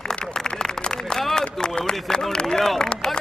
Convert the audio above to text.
Estos huevones se han olvidado.